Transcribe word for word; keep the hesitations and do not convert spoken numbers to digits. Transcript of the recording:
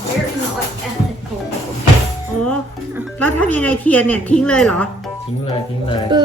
Very not ethical. โอ้แล้วทำยังไงเทียนเนี่ยทิ้งเลยเหรอ ทิ้งเลยทิ้งเลย